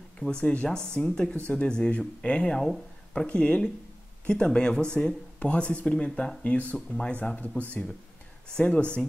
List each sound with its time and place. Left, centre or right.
0.2 s speech: centre
8.5 s speech: centre